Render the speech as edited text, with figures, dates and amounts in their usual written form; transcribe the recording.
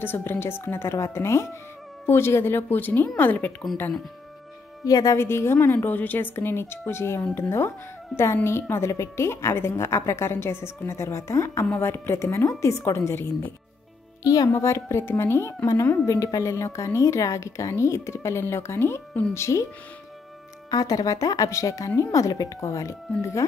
శుభ్రం చేసుకున్న తర్వాతనే పూజ గదిలో పూజని మొదలు పెట్టుకుంటాను. యథావిధిగా మనం రోజు చేసుకునే నిత్య పూజ ఏముంటుందో దాన్ని మొదలుపెట్టి ఆ విధంగా ఆ ప్రకారం చేసేసుకున్న తర్వాత అమ్మవారి ప్రతిమను తీసుకోవడం జరిగింది. ఈ అమ్మవారి ప్రతిమని మనం వెండి పళ్ళెంలో కానీ, రాగి కానీ, ఇత్తడి పళ్ళెంలో కానీ ఉంచి ఆ తర్వాత అభిషేకాన్ని మొదలు పెట్టుకోవాలి. ముందుగా